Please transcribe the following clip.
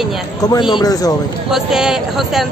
¿Cómo es el nombre de ese joven? José.